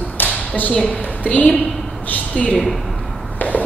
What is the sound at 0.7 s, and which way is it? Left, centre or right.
Speech, centre.